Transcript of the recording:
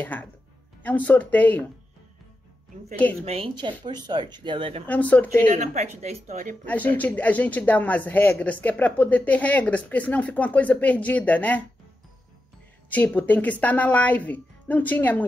Errado. É um sorteio. Infelizmente, é por sorte, galera. É um sorteio. Tirando a parte da história, é por sorte. A gente dá umas regras que é para poder ter regras, porque senão fica uma coisa perdida, né? Tipo, tem que estar na live. Não tinha muito.